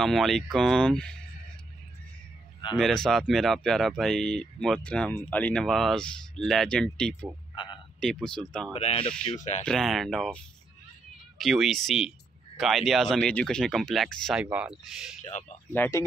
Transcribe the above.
अस्सलामुअलैकुम। मेरे साथ मेरा प्यारा भाई मोहतरम Ali Nawaz legend Tipu, Tipu Sultan, brand of QSAT, brand of QEC, Quaid Azam education complex Sahiwal. क्या बात। लाइटिंग।